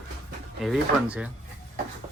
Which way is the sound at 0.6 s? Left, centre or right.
Centre.